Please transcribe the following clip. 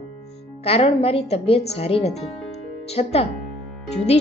કારણ મારી તબિયત સારી નથી. છતાં જુદી.